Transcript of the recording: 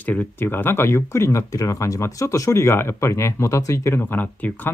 てるっていうか、なんかゆっくりになってるような感じもあって、ちょっと処理がやっぱりね、もたついてるのかなっていう感